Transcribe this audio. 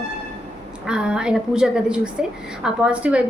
ఆయన పూజ గది చూస్తే ఆ పాజిటివ్ వైబ్.